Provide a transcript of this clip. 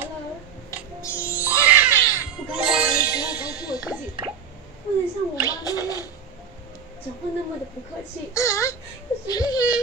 了。我刚下来的时候告诉我自己，不能像我妈那样讲话那么的不客气。可是。